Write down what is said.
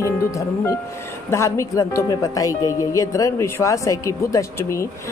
हिंदू धार्मिक ग्रंथों में बताई गई है। यह दृढ़ विश्वास है कि बुध अष्टमी